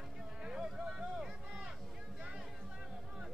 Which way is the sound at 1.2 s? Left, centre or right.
Centre.